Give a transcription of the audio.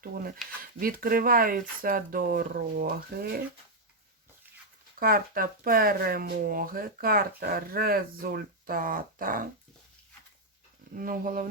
Фортуни. Відкриваються дороги. Карта перемоги, карта результата. Ну, головне.